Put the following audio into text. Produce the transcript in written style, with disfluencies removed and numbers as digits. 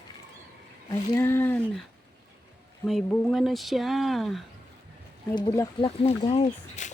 Ayan. May bunga na siya. May bulaklak na, guys.